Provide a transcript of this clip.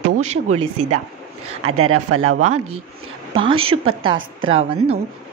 ಸಂತೋಷಗೊಳಿಸಿದ. ಅದರ ಫಲವಾಗಿ ಪಾಶುಪತಾಸ್ತ್ರವನ್ನು.